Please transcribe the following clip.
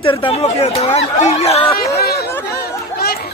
Cerita mo pia to anjing ya.